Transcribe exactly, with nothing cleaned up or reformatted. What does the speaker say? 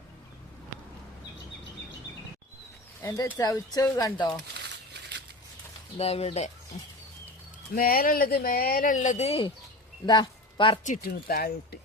എന്റെ ചവിച്ചവ് കണ്ടോ? ഇതാ ഇവിടെ മേലുള്ളത് മേലുള്ളത് ഇതാ പറിച്ചിട്ടു താഴോട്ട്.